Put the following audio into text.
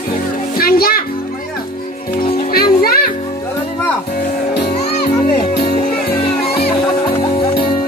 Hamzah. Hamzah. Juara 5. Ini.